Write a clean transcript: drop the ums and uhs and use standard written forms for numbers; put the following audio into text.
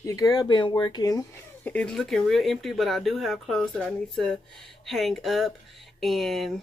Your girl been working. It's looking real empty, but I do have clothes that I need to hang up and